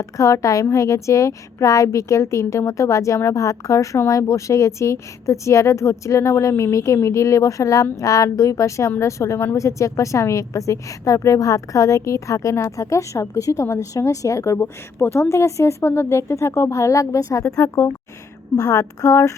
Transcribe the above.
খাওয়ার টাইম হয়ে গেছে, প্রায় বিকেল 3টে মতো বাজে। আমরা ভাত খাওয়ার সময় বসে গেছি। তো চেয়ারে ধরছিল না বলে মিমিকে মিডিলে বসালাম, আর দুই পাশে আমরা সোলেমান বসেছি, এক পাশে আমি এক পাশে। তারপরে ভাত খাওয়া দাওয়া কি থাকে না থাকে সব কিছু তোমাদের সঙ্গে শেয়ার করব। প্রথম থেকে শেষ পর্যন্ত দেখতে থাকো, ভালো লাগবে, সাথে থাকো। ভাত খাওয়ার।